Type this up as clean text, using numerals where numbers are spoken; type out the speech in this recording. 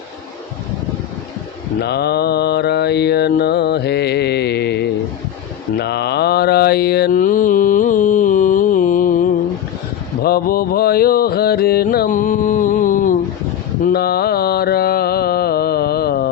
নারায়ণ হে নারায়ণ, ভব ভয় হরণম নারায়ণ।